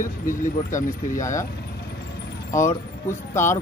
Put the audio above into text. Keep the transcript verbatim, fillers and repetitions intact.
बिजली बोर्ड का मिस्त्री आया और उस तार।